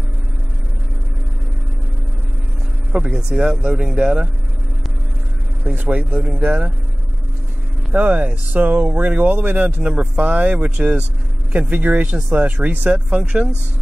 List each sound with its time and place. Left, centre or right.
2.9 s speech: right
5.6 s speech: right
7.9 s speech: right
11.5 s speech: right